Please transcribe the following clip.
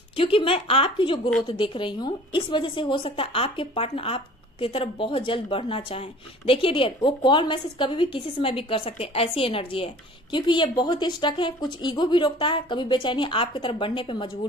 क्योंकि मैं आपकी जो ग्रोथ देख रही हूँ, इस वजह से हो सकता है आपके पार्टनर आपकी तरफ बहुत जल्द बढ़ना चाहें। देखिए डियर, वो कॉल मैसेज कभी भी किसी समय भी कर सकते हैं, ऐसी एनर्जी है, क्योंकि ये बहुत ही स्टक है। कुछ ईगो भी रोकता है, कभी बेचैनी आपकी तरफ बढ़ने पे मजबूर।